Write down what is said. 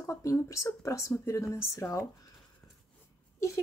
Copinho pro seu próximo período menstrual. E fica